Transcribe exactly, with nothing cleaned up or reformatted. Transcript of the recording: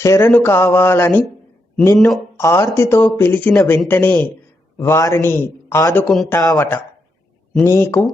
శరణు కావాలని నిన్ను ఆర్తితో పిలిచిన వెంటనే వారిని ఆదుకుంటావట. నీకు.